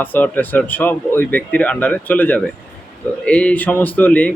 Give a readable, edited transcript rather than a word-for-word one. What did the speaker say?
Password টাসওয়ার্ড সব ওই ব্যক্তির আন্ডারে চলে যাবে। তো এই সমস্ত লিঙ্ক।